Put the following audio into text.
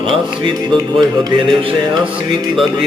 А світло 2 години вже, а світло 2.